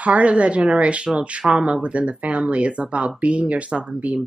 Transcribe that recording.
Part of that generational trauma within the family is about being yourself and being